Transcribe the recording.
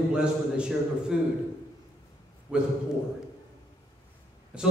Blessed where they shared their food with the poor. And so